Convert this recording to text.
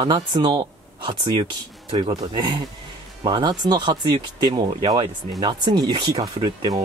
真夏の初雪ということでね。真夏の初雪ってもうやばいですね。夏に雪が降るっても。